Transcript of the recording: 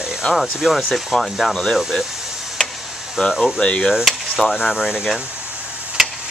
Oh, to be honest, they've quietened down a little bit. But, oh, there you go. Starting hammering again.